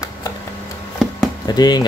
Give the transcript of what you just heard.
Jadi